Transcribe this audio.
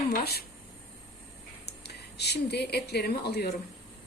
Var. Şimdi etlerimi alıyorum.